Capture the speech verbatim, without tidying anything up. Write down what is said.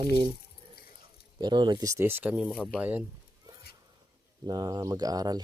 Amin. Pero nagtiis kami, mga kabayan, na mag-aaral.